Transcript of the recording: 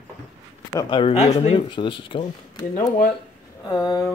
Oh, I revealed a maneuver, so this is gone. You know what?